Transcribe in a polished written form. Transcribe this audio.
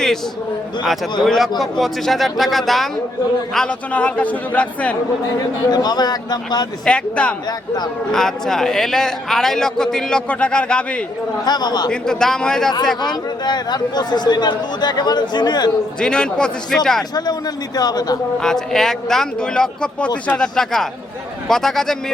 আচ্ছা, 2,25,000 টাকা দাম, আলোচনা হালকা সুযোগ রাখছেন? বাবা, একদম পা দিছি। একদম। একদম। আচ্ছা, এলে 2.5 লক্ষ 3 লক্ষ টাকার গাভি। হ্যাঁ বাবা। কিন্তু দাম হয়ে যাচ্ছে এখন। আর 25 লিটার দুধ একেবারে genuine. Genuine 25 litre. 24 হলে উনি নিতে হবে না। আচ্ছা, একদম 2,25,000 টাকা। কথা কাজে।